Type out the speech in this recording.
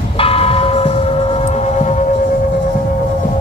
(no speech)